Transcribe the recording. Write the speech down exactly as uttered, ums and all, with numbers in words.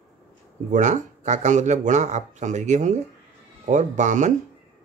गुणा, का का मतलब गुणा आप समझ गए होंगे, और बामन।